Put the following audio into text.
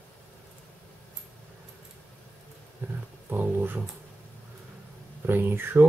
Так, положим тройничок.